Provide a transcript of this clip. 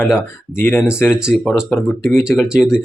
ദീനനുസരിച്ച് പരസ്പരം വിട്ടുവീഴ്ചകൾ ചെയ്ത്.